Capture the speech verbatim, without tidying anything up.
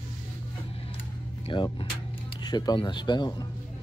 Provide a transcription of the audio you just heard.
Yep. Chip on the spout.